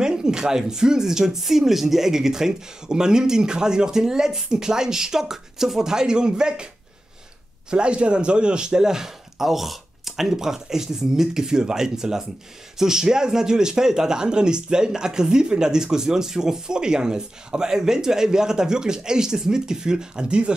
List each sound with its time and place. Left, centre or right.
0.0 s speech: centre
7.7 s speech: right